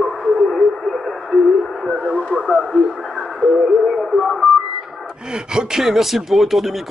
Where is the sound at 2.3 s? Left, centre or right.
Centre.